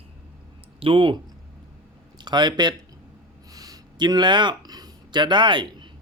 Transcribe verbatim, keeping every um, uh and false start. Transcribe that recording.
ดู ไข่เป็ด กินแล้วจะได้